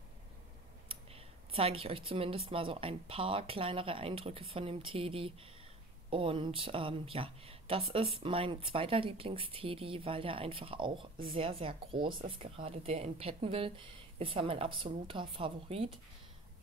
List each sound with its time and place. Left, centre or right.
1.5 s speech: right